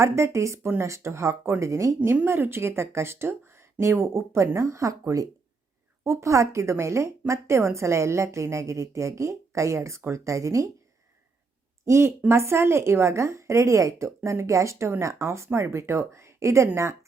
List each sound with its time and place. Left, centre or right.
0.0 s a woman's voice: right
2.2 s a woman's voice: right
11.9 s a woman's voice: right